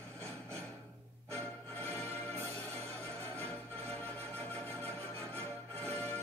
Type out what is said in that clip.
(no speech)